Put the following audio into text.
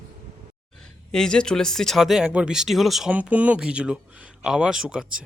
এই যে চলে এসেছি ছাদে, একবার বৃষ্টি হলো সম্পূর্ণ ভিজলো, আবার শুকাচ্ছে।